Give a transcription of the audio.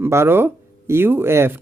12 UF।